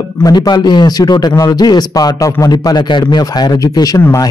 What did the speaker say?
Manipal Institute of Technology is part of Manipal Academy of Higher Education,